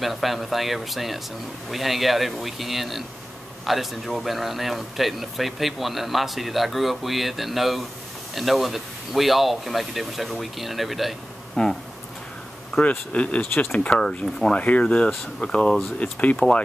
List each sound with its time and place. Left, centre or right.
0.0 s speech: centre
11.5 s speech: centre
13.1 s speech: left